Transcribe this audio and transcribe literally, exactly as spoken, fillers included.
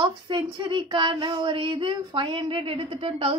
Of செஞ்சுரிக்கான ஒரு இது five hundred எடுத்துட்டோம்.